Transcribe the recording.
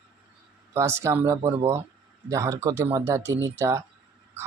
তো আজকে আমরা পড়ব যে হরকতে মাদ্দা তিনটা।